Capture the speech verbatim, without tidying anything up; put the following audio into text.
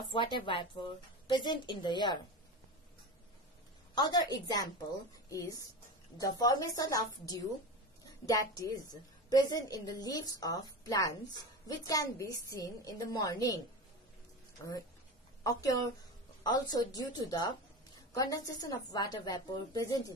Of water vapor present in the air. Other example is the formation of dew that is present in the leaves of plants, which can be seen in the morning. Uh, occur also due to the condensation of water vapor present in.